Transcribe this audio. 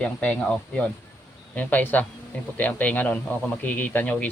Ang tenga, oh. Yun. Ayun pa isa. Yung puti ang tenga nun. O, kung makikita nyo.